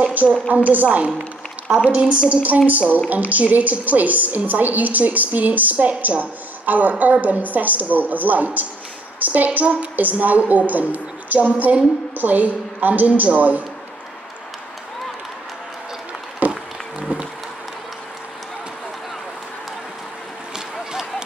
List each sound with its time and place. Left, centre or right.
0.0 s a sound: right
0.5 s a woman's voice: right
2.2 s a woman's voice: right
16.4 s run: right